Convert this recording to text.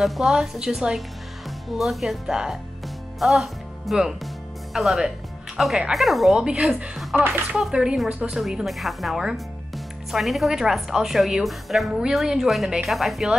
Lip gloss, it's just like, look at that. Oh, boom. I love it. Okay, I gotta roll because it's 12:30 and we're supposed to leave in like half an hour. So I need to go get dressed. I'll show you, but I'm really enjoying the makeup. I feel